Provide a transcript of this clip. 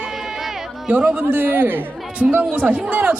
여러분들 중간고사 힘내라.